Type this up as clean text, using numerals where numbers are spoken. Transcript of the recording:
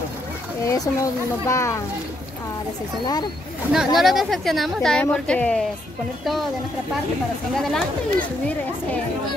Eso no nos va a decepcionar. No, no lo decepcionamos, ¿sabe por qué? Que poner todo de nuestra parte para seguir adelante y subir ese.